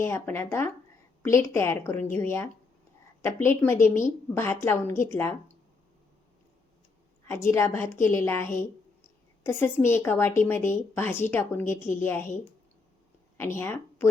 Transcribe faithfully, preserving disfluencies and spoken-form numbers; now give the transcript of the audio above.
आपण आता प्लेट तयार करून घेऊया. तर प्लेटमध्ये मी भात लावून घेतला, हा जिरा भात केलेला आहे. तसंच मी एका वाटीमध्ये भाजी टाकून घेतलेली आहे आणि ह्या.